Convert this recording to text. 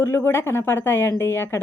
ఊర్లు కూడా కనపడతాయండి అక్కడ.